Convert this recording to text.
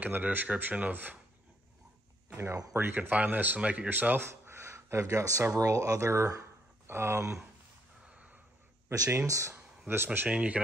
In the description of, you know, where you can find this and make it yourself. They've got several other machines. This machine you can